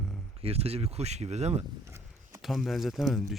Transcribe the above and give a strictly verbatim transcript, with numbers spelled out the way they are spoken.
Yırtıcı bir kuş gibi değil mi? Tam benzetemedim.